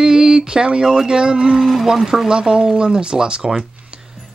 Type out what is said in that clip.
Cameo again, one per level, and there's the last coin.